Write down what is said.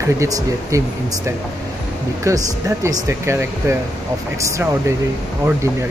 Credits their team instead, because that is the character of extraordinary.